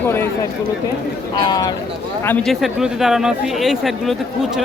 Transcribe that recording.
করে এই সাইডগুলোতে। আর আমি যে সাইডগুলোতে দাঁড়ানো আছি এই সাইডগুলোতে খুচরা।